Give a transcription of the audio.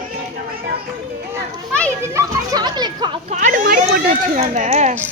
இது என்ன சாக்லேட் காடு மாதிரி போட்டு வச்சுருக்காங்க.